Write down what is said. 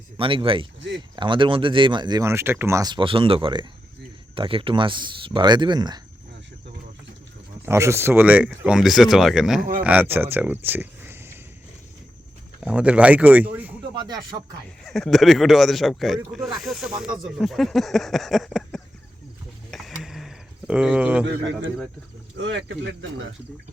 মানিক ভাই, আমাদের মধ্যে যে মানুষটা একটু মাছ পছন্দ করে তাকে একটু মাছ বাড়াই দিবেন না? অসুস্থ বলে কম দিছে তোমাকে না? আচ্ছা আচ্ছা, বুঝছি। আমাদের ভাই কই? দড়ি খুঁটো বাদে আর সব খায়। দড়ি কুটো বাদে সব খায়। দড়ি খুঁটো রাখে হচ্ছে বান্দার জন্য। ও। একটা প্লেট দেন না।